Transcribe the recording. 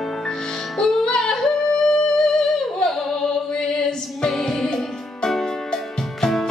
Woe is me.